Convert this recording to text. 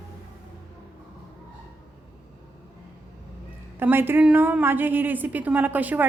तर मैत्रिणींनो, माझी ही रेसिपी तुम्हाला कशी वाटली?